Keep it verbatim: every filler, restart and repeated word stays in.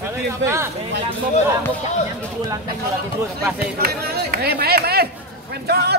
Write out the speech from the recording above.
Lang mốc lang mốc chạy nhắm cái thua lang canh là cái thua passe. Ê mẹ mẹ. Em cho.